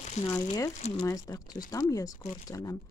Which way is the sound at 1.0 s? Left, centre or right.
Centre.